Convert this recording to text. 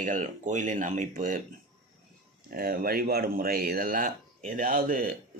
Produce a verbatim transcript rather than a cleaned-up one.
கோயிலின் அமைப்பு, வழிபாடு முறை, இதெல்லாம் ஏதாவது.